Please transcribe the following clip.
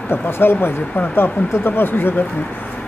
तपासायला पाहिजे, पण आता आपण तर तपासू शकत नाही.